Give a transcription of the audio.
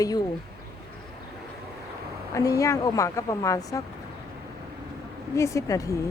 อยู่ อันนี้ย่างออกมาก็ประมาณสัก 20 นาที